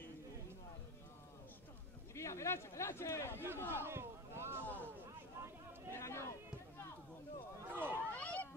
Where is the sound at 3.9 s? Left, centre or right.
Right.